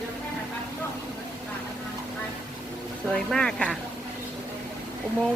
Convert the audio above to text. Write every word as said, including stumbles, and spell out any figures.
สวยมากค่ะ อุโมงค์